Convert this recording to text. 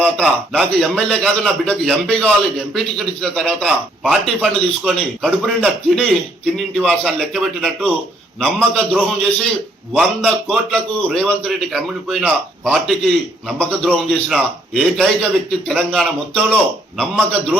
తర్వాత నాకు ఎమ్మెల్యే కాదు, నా బిడ్డకు ఎంపీ కావాలి, ఎంపీ టికెట్ ఇచ్చిన తర్వాత పార్టీ ఫండ్ తీసుకొని కడుపు నిండా తిని తిన్నింటి వాసాలు లెక్కబెట్టినట్టు నమ్మక ద్రోహం చేసి 100 కోట్లకు రేవంత్ రెడ్డికి అమ్మిపోయిన పార్టీకి నమ్మక ద్రోహం చేసిన ఏకైక వ్యక్తి తెలంగాణ మొత్తంలో నమ్మక ద్రోహం.